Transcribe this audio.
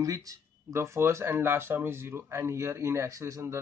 Which the first and last term is 0, and here in acceleration the